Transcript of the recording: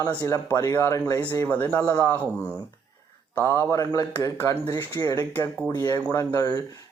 சில பரிகாரங்களை செய்வது நல்லதாகும். தாவரங்களுக்கு கண் திருஷ்டி எடுக்கக்கூடிய குணங்கள்.